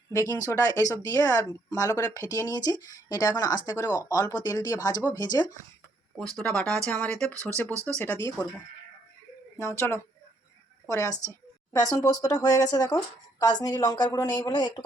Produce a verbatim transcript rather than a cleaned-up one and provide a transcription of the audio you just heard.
Baking soda এইসব দিয়ে আর ভালো করে ফেটিয়ে নিয়েছি। এটা এখন আস্তে করে অল্প তেল দিয়ে ভাজবো, ভেজে পোস্তটা বাটা আছে আমার এতে, সর্ষে পোস্ত, সেটা দিয়ে করবো। নাও চলো, পরে আসছি। বেসন পোস্তটা হয়ে গেছে দেখো, কাশ্মীরি লঙ্কার গুঁড়ো নেই বলে একটু।